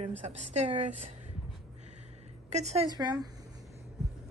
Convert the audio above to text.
Rooms upstairs. Good size room.